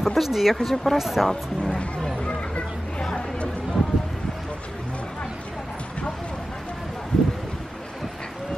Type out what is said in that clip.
Подожди, я хочу поросят снять.